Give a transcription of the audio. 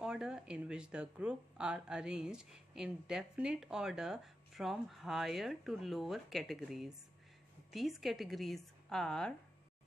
Order in which the group are arranged in definite order from higher to lower categories. These categories are: